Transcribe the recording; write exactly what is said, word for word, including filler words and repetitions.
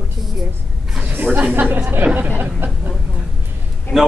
Fourteen years. Fourteen years. No.